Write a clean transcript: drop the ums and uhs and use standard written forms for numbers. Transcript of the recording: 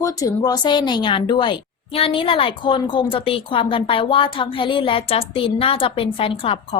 พูดถึงโรเซ่ในงานด้วย งานนี้หลายๆ คนคงจะตีความกันไปว่าทั้งแฮร์รี่และจัสตินน่าจะเป็นแฟนคลับขอ